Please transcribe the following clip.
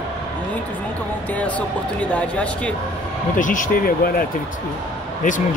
Muitos nunca vão ter essa oportunidade. Eu acho que muita gente teve agora, nesse Mundial.